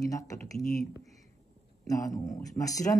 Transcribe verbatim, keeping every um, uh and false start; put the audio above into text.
になった時に、あの、まあ、知ら